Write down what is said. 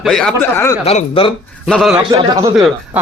ভাই আপনি আরে দাঁড়ান দাঁড়ান না দাঁড়ান, আপনি হাতে।